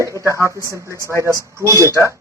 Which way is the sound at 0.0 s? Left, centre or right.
Right.